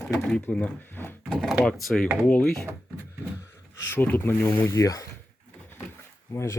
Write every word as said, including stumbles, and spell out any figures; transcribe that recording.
Прикріплена. Бак цей голий. Що тут на ньому є? Майже.